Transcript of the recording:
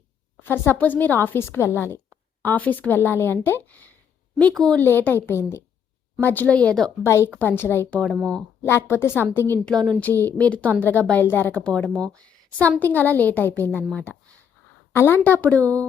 For suppose మీరు ఆఫీస్కి వెళ్ళాలి. ఆఫీస్కి వెళ్ళాలి అంటే మీకు లేట్ అయిపోయింది. మధ్యలో ఏదో బైక్ పంచర్ అయిపోవడమో, లేకపోతే సంథింగ్ ఇంట్లో నుంచి మీరు తొందరగా బయలుదేరకపోవడమో, సంథింగ్ అలా లేట్ అయిపోయిందనమాట. అలాంటప్పుడు.